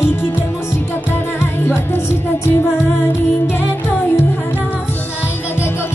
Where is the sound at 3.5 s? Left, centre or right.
Left.